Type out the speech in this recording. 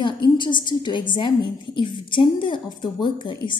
We are interested to examine if gender of the worker is